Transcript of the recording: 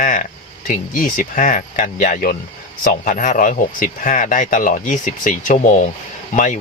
15 ถึง 25 กันยายน 2565 ได้ตลอด 24 ชั่วโมง ไม่